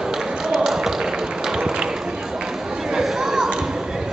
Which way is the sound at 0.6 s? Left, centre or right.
Centre.